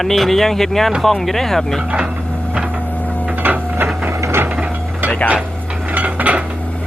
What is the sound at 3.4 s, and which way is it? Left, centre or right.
Printer, right.